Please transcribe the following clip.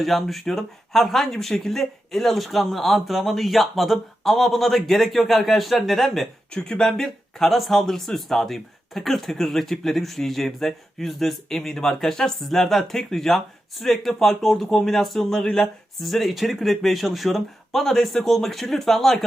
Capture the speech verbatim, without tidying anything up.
Olacağını düşünüyorum. Herhangi bir şekilde el alışkanlığı antrenmanı yapmadım. Ama buna da gerek yok arkadaşlar. Neden mi? Çünkü ben bir kara saldırısı üstadıyım. Takır takır rakipleri güçleyeceğimize yüzde yüz eminim arkadaşlar. Sizlerden tek ricam, sürekli farklı ordu kombinasyonlarıyla sizlere içerik üretmeye çalışıyorum. Bana destek olmak için lütfen like